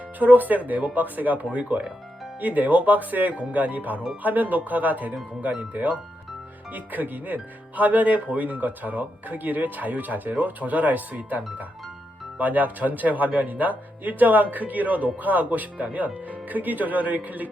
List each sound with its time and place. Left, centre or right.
0.2 s speech: right
1.5 s speech: right
2.4 s speech: right
6.7 s speech: right
7.3 s speech: right
11.3 s speech: right